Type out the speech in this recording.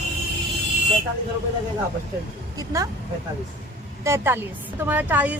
45 रुपये लगेगा bus stand से. कितना? 45. 43. तुम्हाला 40.